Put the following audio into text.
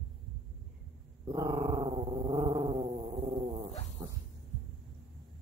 (no speech)